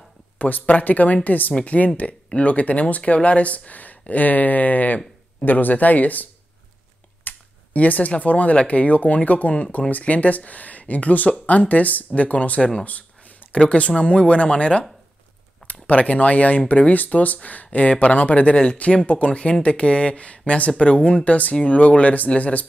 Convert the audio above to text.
Pues prácticamente es mi cliente. Lo que tenemos que hablar es de los detalles. Y esa es la forma de la que yo comunico con mis clientes incluso antes de conocernos. Creo que es una muy buena manera para que no haya imprevistos, para no perder el tiempo con gente que me hace preguntas y luego les